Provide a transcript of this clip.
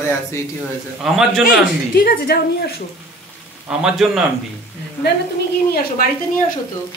Acidity হয়েছে। আমার জন্য আনবি। ঠিক আছে, যাও নিয়ে আসো। আমার জন্য আনবি। না না, তুমি গিয়ে নিয়ে আসো, বাড়িতে নিয়ে আসো তো।